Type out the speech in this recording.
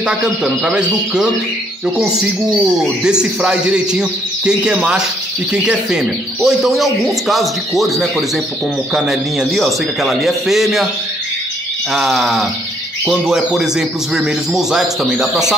Tá cantando. Através do canto eu consigo decifrar direitinho quem que é macho e quem que é fêmea. Ou então em alguns casos de cores, né? Por exemplo, como canelinha ali, ó, eu sei que aquela ali é fêmea. Ah, quando é, por exemplo, os vermelhos mosaicos também dá para saber.